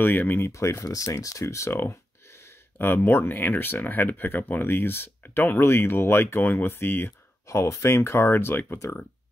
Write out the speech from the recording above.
I mean, he played for the Saints too, so. Morten Andersen, I had to pick up one of these. I don't really like going with the Hall of Fame cards, like with their